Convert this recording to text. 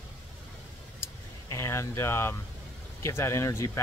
And give that energy back.